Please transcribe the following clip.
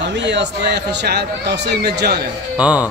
100 صليخ شعب، توصيل مجانا.